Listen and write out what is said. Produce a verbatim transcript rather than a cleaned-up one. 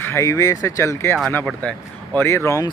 Highway से चल के आना पड़ता है और ये रॉन्ग।